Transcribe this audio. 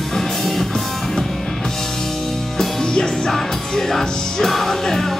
Yes, I did. I shot a nail.